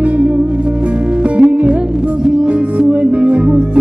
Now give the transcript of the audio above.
Viniendo de un sueño.